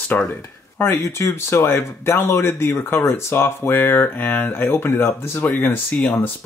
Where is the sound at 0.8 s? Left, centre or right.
Left.